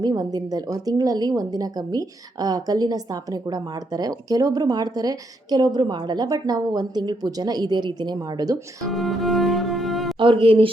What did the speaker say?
ಒಂದಿನದಲ್ಲಿ, ತಿಂಗಳಲ್ಲಿ ಒಂದಿನ ಕಮ್ಮಿ ಕಲ್ಲಿನ ಸ್ಥಾಪನೆ ಕೂಡ ಮಾಡ್ತಾರೆ. ಕೆಲವೊಬ್ಬರು ಮಾಡ್ತಾರೆ, ಕೆಲವೊಬ್ಬರು ಮಾಡಲ್ಲ. ಬಟ್ ನಾವು ಒಂದು ತಿಂಗಳ ಪೂಜೆನ ಇದೇ ರೀತಿಯೇ ಮಾಡೋದು. ಅವ್ರಿಗೆ ಏನು.